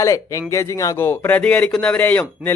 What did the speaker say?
Engaging ആകൂ. പ്രതികരിക്കുന്നവരെയും.